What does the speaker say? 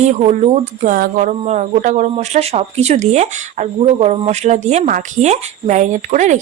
হলুদ, গোটা গরম মশলা সব কিছু দিয়ে আর গুঁড়ো গরম মশলা দিয়ে মাখিয়ে ম্যারিনেট করে রেখে।